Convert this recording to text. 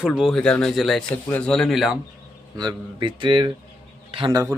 খুলবো সেই কারণে যে লাইট সাইট পুরো জ্বলে নিলাম, ভিতরের ঠান্ডার।